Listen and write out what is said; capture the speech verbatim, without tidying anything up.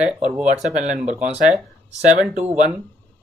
है और वो WhatsApp helpline number कौन सा है? Seven two one.